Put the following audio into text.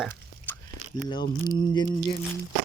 ลมเย็นๆ